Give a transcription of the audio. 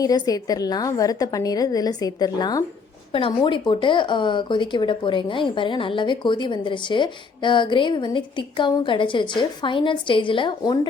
பன்னீரை சேர்த்துடலாம். வறுத்த பன்னீரை இதில் சேர்த்துடலாம். இப்போ நான் மூடி போட்டு கொதிக்க விட போகிறேங்க. இங்கே பாருங்கள், நல்லாவே கொதி வந்துருச்சு. கிரேவி வந்து திக்காகவும் கிடச்சிருச்சு. ஃபைனல் ஸ்டேஜில் 1.5